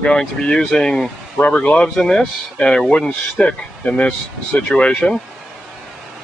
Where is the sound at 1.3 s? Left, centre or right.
Left.